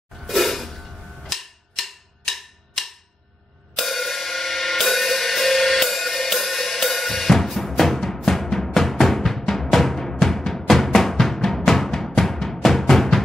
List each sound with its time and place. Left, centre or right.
0.2 s a sound: centre
3.7 s music: centre
11.9 s music: centre
12.6 s drum: centre